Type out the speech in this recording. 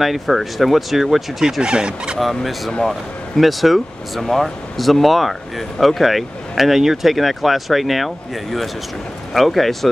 91st. And what's your teacher's name? Miss Zamar. Miss who? Zamar. Zamar. Yeah. Okay. And then you're taking that class right now? Yeah, U.S. history. Okay, so